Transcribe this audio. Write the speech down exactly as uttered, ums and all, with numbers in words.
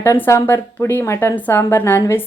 Mutton sambar ಪುಡಿ, mutton sambar, non veg.